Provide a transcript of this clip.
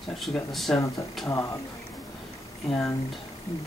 It's actually got the 7th up top, and